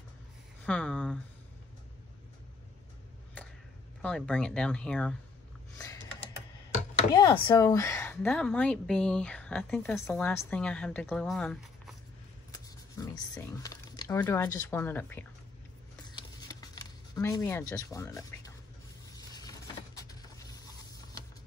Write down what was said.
Probably bring it down here. Yeah, so that might be, I think that's the last thing I have to glue on. Let me see. Or do I just want it up here? Maybe I just want it up here.